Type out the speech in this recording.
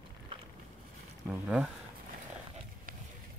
Dobra.